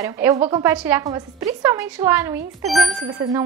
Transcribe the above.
Eu vou compartilhar com vocês, principalmente lá no Instagram, se vocês não